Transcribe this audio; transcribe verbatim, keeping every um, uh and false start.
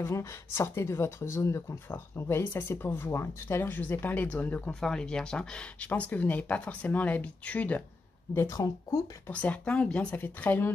Avons sortez de votre zone de confort. Donc, vous voyez, ça c'est pour vous. Hein. Tout à l'heure, je vous ai parlé de zone de confort, les vierges. Hein. Je pense que vous n'avez pas forcément l'habitude d'être en couple pour certains, ou bien ça fait très longtemps.